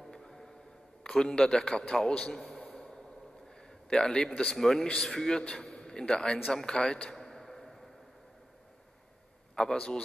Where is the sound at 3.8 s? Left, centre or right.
Centre.